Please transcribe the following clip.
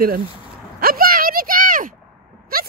Aba, udi ka!